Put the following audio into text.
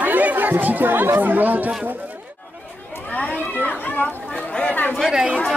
Dia tsika efa milahatra ato.